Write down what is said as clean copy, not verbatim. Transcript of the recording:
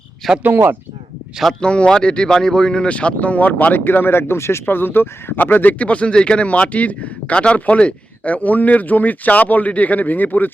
7 নং ওয়ার্ড, 7 নং ওয়ার্ড, এটি বানিয়াবাউর ইউনিয়নের 7 নং ওয়ার্ড, বারেক গ্রামের একদম শেষ পর্যন্ত। আপনারা দেখতে পাচ্ছেন যে এখানে মাটির কাটার ফলে অন্যের জমির চাপ অলরেডি এখানে ভেঙে পড়েছে।